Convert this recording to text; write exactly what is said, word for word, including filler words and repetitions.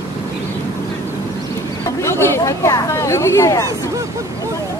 여기 갈 거야. 여기.